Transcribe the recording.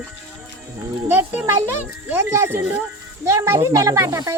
నెట్టి మళ్ళీ ఏం చేసిండు, మేము మళ్ళీ నిలబడ్డా.